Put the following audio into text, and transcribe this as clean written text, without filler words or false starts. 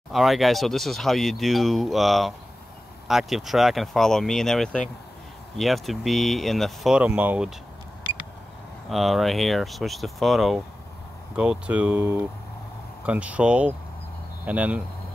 Alright guys, so this is how you do ActiveTrack and follow me and everything. You have to be in the photo mode right here. Switch to photo, go to control, and then